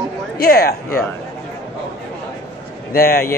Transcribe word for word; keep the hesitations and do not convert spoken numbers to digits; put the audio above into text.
Yeah, yeah. Yeah, yeah.